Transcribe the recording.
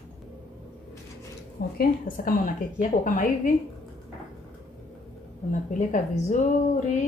Okay, sasa kama una keki yako kama hivi, unapeleka vizuri.